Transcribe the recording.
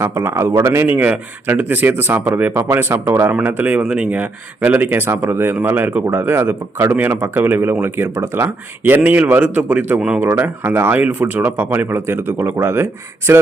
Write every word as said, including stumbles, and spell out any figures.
சாப்பிடலாம். அது உடனே நீங்கள் ரெண்டுத்தையும் சேர்த்து சாப்பிட்றது, பப்பாளி சாப்பிட்ட ஒரு அரை மணி நேரத்துலேயே வந்து நீங்கள் வெள்ளரிக்காய் சாப்பிட்றது, இந்த மாதிரிலாம் இருக்கக்கூடாது. அது ப- கடுமையான பக்க விளைவுகளை உங்களுக்கு ஏற்படுத்தலாம். எண்ணெயில் வறுத்து பொரித்த உணவுகளோட, அந்த ஆயில் ஃபுட்ஸோட பப்பாளி பழத்தை எடுத்துக்கொள்ளக்கூடாது. சில.